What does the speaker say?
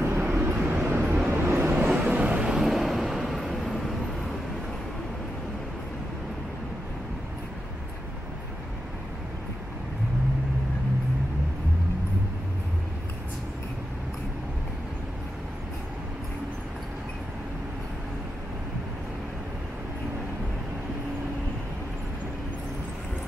(no speech)